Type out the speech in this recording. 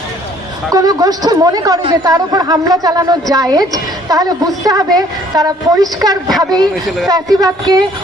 কোনো গোষ্ঠী মনে করে যে তার উপর হামলা চালানো জায়েজ, তাহলে বুঝতে হবে তারা পরিষ্কারভাবেই ফ্যাসিবাদকে।